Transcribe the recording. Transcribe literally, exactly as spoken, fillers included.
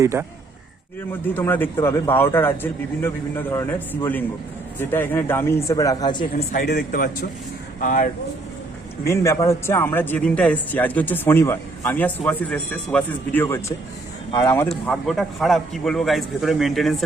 এটা মন্দিরের মধ্যেই তোমরা দেখতে পাবে বারোটা রাজ্যের বিভিন্ন বিভিন্ন ধরনের শিবলিঙ্গ, যেটা এখানে ডামি হিসেবে রাখা আছে, এখানে সাইডে দেখতে পাচ্ছ। আর মেন ব্যাপার হচ্ছে আমরা যে দিনটা এসেছি, আজকে হচ্ছে শনিবার, আমি আর শুভাশিস এসছে, শুভাশিস ভিডিও করছে। আর আমাদের ভাগ্যটা খারাপ, কি বলবো গাইস, ভেতরে মেনটেন্যান্সের।